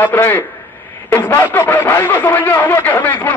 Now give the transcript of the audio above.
रहे। इस बात को बड़े भाई को समझना होगा कि हमें इस मुल्क।